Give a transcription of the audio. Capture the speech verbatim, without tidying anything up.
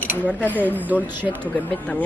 Guardate il dolcetto che Betta mi